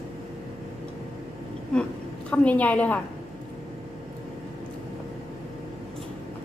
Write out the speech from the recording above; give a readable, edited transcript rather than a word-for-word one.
คำใหญ่ๆ เลยค่ะ